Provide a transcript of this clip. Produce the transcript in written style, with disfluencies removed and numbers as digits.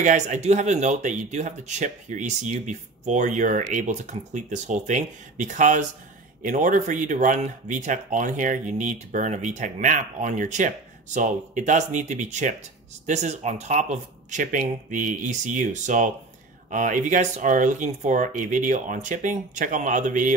Guys, I do have a note that you do have to chip your ECU before you're able to complete this whole thing, because in order for you to run VTEC on here, you need to burn a VTEC map on your chip. So it does need to be chipped. This is on top of chipping the ECU. So if you guys are looking for a video on chipping, check out my other video.